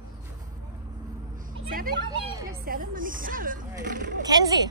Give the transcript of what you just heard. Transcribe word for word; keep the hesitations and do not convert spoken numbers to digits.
Seven? There's seven. Let me count. Kenzie.